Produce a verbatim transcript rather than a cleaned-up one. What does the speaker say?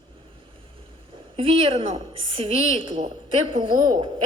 Вірно, світло, тепло.